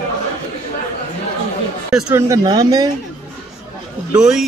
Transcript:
Restaurant का नाम है डोई।